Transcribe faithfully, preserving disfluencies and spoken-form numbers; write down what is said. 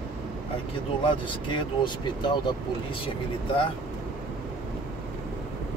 Aqui do lado esquerdo, o Hospital da Polícia Militar.